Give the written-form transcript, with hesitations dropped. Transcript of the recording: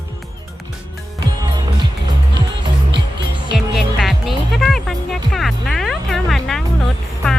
เย็นๆแบบนี้ก็ได้บรรยากาศนะ ถ้ามานั่งรถไฟ